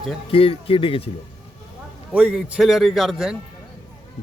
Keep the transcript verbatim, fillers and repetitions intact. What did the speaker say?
কে কে ডেকেছিল? ওই ছেলেরই গার্জেন।